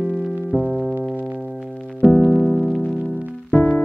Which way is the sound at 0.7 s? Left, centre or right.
Centre.